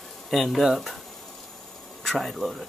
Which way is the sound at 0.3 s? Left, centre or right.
Centre.